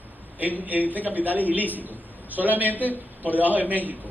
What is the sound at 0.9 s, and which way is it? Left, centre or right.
A man's voice, right.